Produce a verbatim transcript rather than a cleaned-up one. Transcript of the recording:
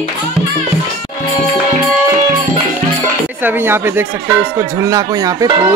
सभी यहाँ पे देख सकते हैं इसको झूलना को यहाँ पे।